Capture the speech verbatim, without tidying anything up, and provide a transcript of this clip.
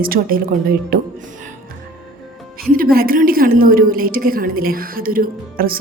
ഹോട്ടലിൽ കൊണ്ടുപോയി ഇട്ടു. എന്നിട്ട് ബാക്ക്ഗ്രൗണ്ടിൽ കാണുന്ന ഒരു ലൈറ്റൊക്കെ കാണുന്നില്ലേ, അതൊരു.